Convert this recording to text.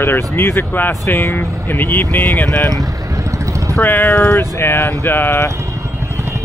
There's music blasting in the evening and then prayers and